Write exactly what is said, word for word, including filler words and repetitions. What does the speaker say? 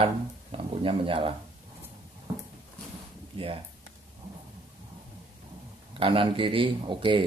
Lampunya menyala. Ya. Kanan kiri oke.